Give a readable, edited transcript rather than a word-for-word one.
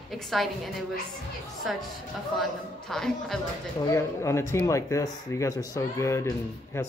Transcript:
Exciting, and it was such a fun time. I loved it. Well, yeah, on a team like this, you guys are so good and have